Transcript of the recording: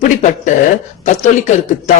இப்படிப்பட்ட கத்தோலிக்கருக்குத்தான்.